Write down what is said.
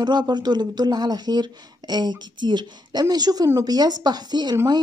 الرؤى برضو اللي بتدل على خير كتير. لما يشوف انه بيسبح في المية.